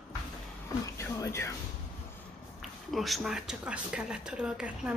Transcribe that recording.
Úgyhogy most már csak azt kell letörölgetnem.